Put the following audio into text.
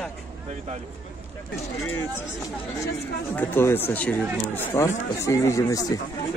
Готовится очередной старт, по всей видимости.